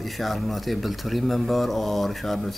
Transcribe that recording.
If you are not able to remember or if you are not